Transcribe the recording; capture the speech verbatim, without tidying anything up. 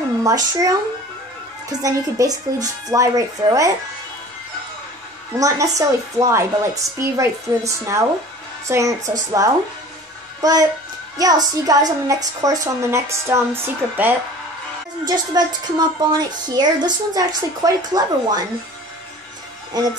Mushroom, because then you could basically just fly right through it. Well, not necessarily fly, but like speed right through the snow, so you aren't so slow. But yeah, I'll see you guys on the next course, on the next um, secret bit. I'm just about to come up on it here. This one's actually quite a clever one. And it's